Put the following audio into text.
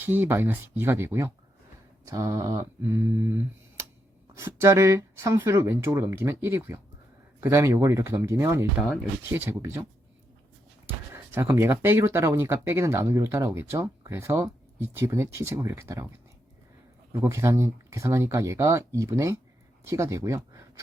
t-2가 되고요. 자, 숫자를 상수를 왼쪽으로 넘기면 1이고요. 그 다음에 요걸 이렇게 넘기면 일단 여기 t의 제곱이죠. 자, 그럼 얘가 빼기로 따라오니까 빼기는 나누기로 따라오겠죠. 그래서 2t분의 t제곱 이렇게 따라오겠네. 요거 계산하니까 얘가 2분의 t가 되고요.